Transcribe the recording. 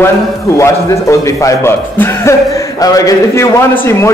One who watches this owes me $5. Alright guys, if you want to see more